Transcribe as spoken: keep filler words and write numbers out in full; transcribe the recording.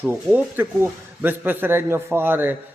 Оптику, безпосередньо фари.